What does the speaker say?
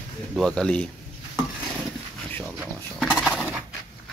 Dua kali. Masya Allah, Masya Allah.